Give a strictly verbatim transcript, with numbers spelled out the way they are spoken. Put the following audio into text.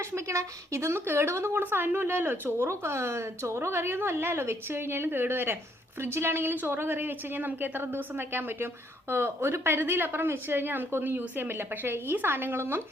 വിഷമിക്കണേ? ഇതൊന്നും കേടുവന്ന് പോണ സാധനമല്ലല്ലോ. ചോറോ ചോറോ കറിയൊന്നും അല്ലല്ലോ വെച്ച് കഴിഞ്ഞാലും കേടുവരാൻ. ഫ്രിഡ്ജിലാണെങ്കിലും ചോറോ കറി വെച്ച് കഴിഞ്ഞാൽ നമുക്ക് എത്ര ദിവസം വെക്കാൻ പറ്റും? ഒരു പരിധിയിലപ്പുറം വെച്ച് കഴിഞ്ഞാൽ നമുക്കൊന്നും യൂസ് ചെയ്യാൻ പറ്റില്ല. പക്ഷേ ഈ സാധനങ്ങളൊന്നും.